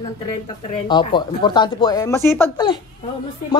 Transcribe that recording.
Ng 30-30. Opo, importante po. Eh, masipag pala eh. Oo, masipag.